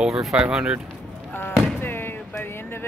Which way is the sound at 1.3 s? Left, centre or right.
Left.